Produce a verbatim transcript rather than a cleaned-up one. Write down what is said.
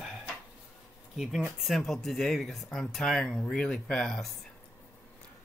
Keeping it simple today because I'm tiring really fast.